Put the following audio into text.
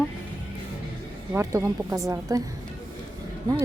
Варто вам показати. Ну.